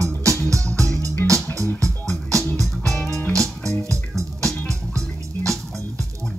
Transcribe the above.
(no speech)